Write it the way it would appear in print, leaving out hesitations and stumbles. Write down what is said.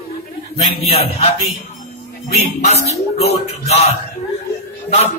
When we are happy, we must go to God, not